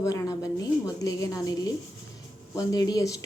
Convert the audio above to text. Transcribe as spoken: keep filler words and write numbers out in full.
ಬರೋಣ ಬನ್ನಿ. ಮೊದಲಿಗೆ ನಾನಿಲ್ಲಿ ಒಂದು ಹಿಡಿಯಷ್ಟು.